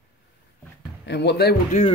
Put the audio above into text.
And what they will do